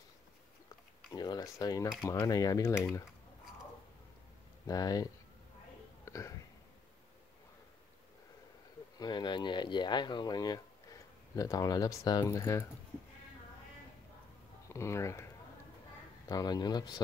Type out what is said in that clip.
Nhựa là sơn inox, mở này ra biết liền nè. Đấy. Cái này là nhà giả không bạn nha. Toàn là lớp sơn nè ha. Toàn là những lớp sơn.